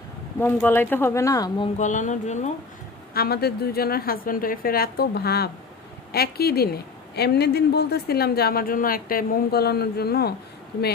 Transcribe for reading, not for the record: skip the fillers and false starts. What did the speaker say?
মোম গলাইতে হবে না, মোম গলানোর জন্য আমাদের দুইজনের হাজব্যান্ড ওয়াইফের এত ভাব একই দিনে। এমনি দিন বলতেছিলাম যে আমার জন্য একটা মোম গলানোর জন্য তুমি।